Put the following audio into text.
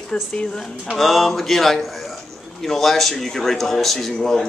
This season? Again, you know, last year you could rate the whole season well.